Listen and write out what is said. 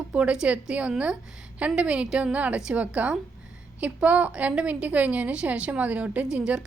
ഉപ്പൂടെ ചേർത്തി ഒന്ന് 2 മിനിറ്റ് ഒന്ന് അടച്ച് വെക്കാം. ഇപ്പോൾ 2 മിനിറ്റ് കഴിഞ്ഞതിന് ശേഷം അതിലോട്ട് ജിഞ്ചർ